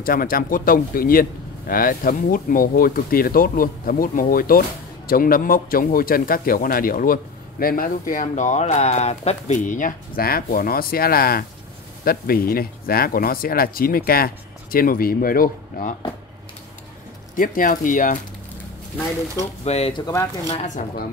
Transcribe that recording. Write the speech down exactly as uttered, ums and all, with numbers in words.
một trăm phần trăm cốt tông tự nhiên. Đấy, thấm hút mồ hôi cực kỳ là tốt luôn, thấm hút mồ hôi tốt, chống nấm mốc, chống hôi chân các kiểu con là điểu luôn. Lên mã giúp cho em đó là tất vỉ nhá, giá của nó sẽ là tất vỉ này, giá của nó sẽ là chín mươi k trên một vỉ mười đôi. Đó. Tiếp theo thì uh, nay bên shop về cho các bác cái mã sản phẩm.